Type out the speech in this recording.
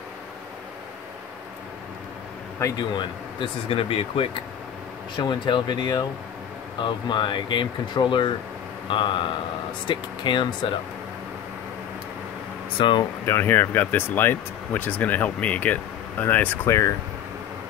How you doing? This is going to be a quick show and tell video of my game controller stick cam setup. So down here I've got this light, which is going to help me get a nice clear